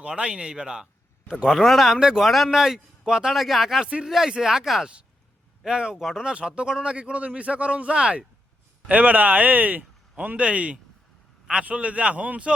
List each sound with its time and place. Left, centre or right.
0.0 s a man's voice: right
1.5 s speech: centre
2.0 s a man's voice: centre
2.2 s a man's voice: centre
3.3 s a man's voice: centre
5.6 s a man's voice: centre
6.2 s a man's voice: centre
8.9 s a man's voice: right